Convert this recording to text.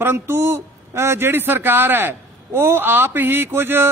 پرنتو جیہڑی سرکار ہے، اوہ آپ ہی کجھ